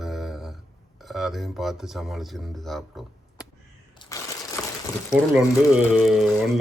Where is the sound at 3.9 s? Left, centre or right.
Centre.